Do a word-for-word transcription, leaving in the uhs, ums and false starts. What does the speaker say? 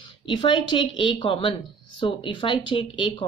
If I take A common, so if I take A common,